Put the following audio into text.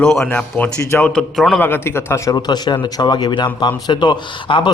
અને આપ પહોંચી જાઓ. તો 3 વાગ્યાથી કથા શરૂ થશે અને 6 વાગે વિરામ પામશે. તો આપ.